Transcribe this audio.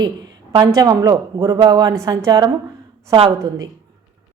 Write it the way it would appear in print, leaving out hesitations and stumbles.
పంచమంలో గురుభగవాని సంచారము సాగుతుంది.